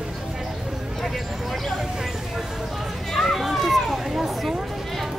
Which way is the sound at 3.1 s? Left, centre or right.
Centre.